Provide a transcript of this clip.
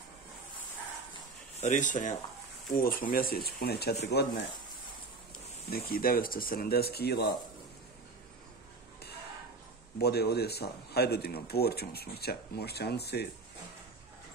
Risonja u 8. mjesecu pune 4 godine, neki 970 kila, bode ovdje sa Hajdudinom Porćom s Mošćanice.